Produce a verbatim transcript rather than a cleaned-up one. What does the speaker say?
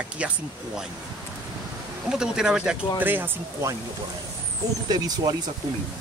Aquí a cinco años? ¿Cómo te gustaría verte aquí tres a cinco años por ahí? ¿Cómo tú te visualizas tú mismo?